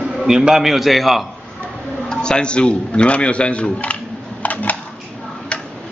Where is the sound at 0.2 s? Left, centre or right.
Centre.